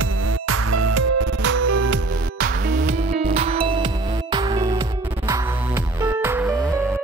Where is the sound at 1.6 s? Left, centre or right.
Right.